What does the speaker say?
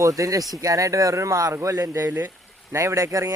പോത്തിനെ രക്ഷിക്കാനായിട്ട് വേറൊരു മാർഗമല്ല എന്റെ കയ്യിൽ. ഞാൻ ഇവിടേക്ക് ഇറങ്ങി.